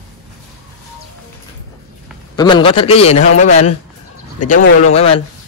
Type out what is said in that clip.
Bé Minh có thích cái gì nữa không bé Minh? Để cháu mua luôn bé Minh.